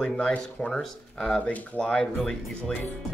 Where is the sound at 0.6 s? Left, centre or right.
Centre.